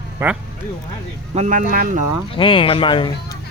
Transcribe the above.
นะ มันเหรอ มัน